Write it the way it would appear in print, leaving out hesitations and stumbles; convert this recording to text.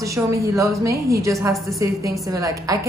To show me he loves me, he just has to say things to me like, I can.